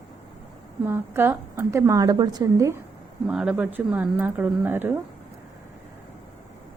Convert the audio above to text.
మా అక్క అంటే మా ఆడపడుచు అండి, మా ఆడపడుచు మా అన్న అక్కడ ఉన్నారు.